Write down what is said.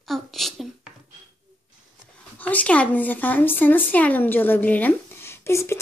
Oh, düştüm. Hoş geldiniz efendim. Size nasıl yardımcı olabilirim? Biz bir